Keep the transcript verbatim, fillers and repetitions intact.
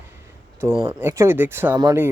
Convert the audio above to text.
তো অ্যাকচুয়ালি দেখছে আমারই।